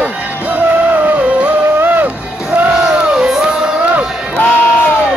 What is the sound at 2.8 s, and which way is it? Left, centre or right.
Music, centre.